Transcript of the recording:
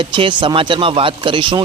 છે. સમાચારમાં વાત કરીશું.